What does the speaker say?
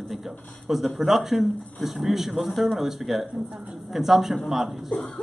Think of. Was the production, distribution, what was the third one? I always forget. Consumption. Consumption of commodities.